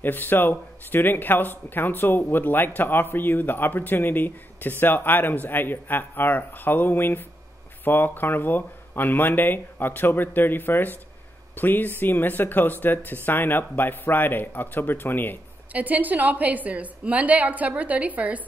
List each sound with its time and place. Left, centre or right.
0.0 s speech: left
15.7 s a woman's voice: right